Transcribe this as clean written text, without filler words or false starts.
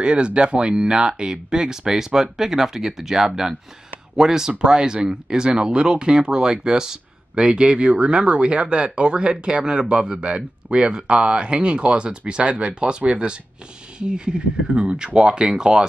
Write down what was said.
It is definitely not a big space, but big enough to get the job done. What is surprising is in a little camper like this, they gave you, remember, we have that overhead cabinet above the bed. We have hanging closets beside the bed, plus we have this huge walk-in closet.